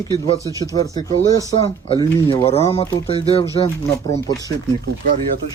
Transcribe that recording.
24 колеса, алюмінієва рама тут йде вже, на промподшипнику кареточка.